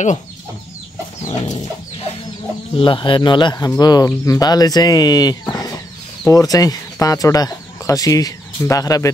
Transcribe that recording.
ल हेर्नु होला, हाम्रो बाले चाहिँ पोहोर चाहिँ 5वटा खसी बाख्रा।